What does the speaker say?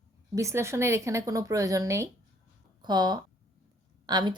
বিশ্লেষণের এখানে কোনো প্রয়োজন নেই। খ, আমি।